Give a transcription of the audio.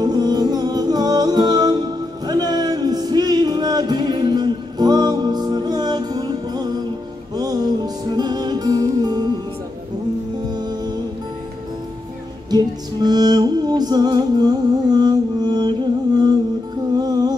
Ələnsin ləbindən, bal sənə qurban, bal sənə qurban. Getmə uzaqlara.